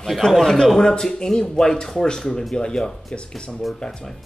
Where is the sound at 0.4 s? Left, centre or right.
Centre.